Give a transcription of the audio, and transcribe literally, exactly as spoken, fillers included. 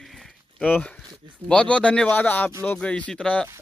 तो बहुत बहुत धन्यवाद, आप लोग इसी तरह।